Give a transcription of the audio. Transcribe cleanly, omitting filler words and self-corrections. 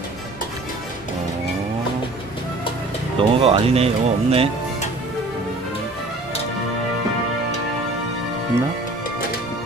영어가 아니네. 영어 없네. 있나?